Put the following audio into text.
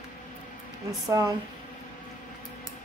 And so.